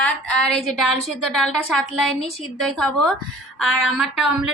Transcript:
আর এই যে ডাল সিদ্ধ, ডালটা সাতলাইনি, সিদ্ধই খাবো। আর আমারটা অমলেট।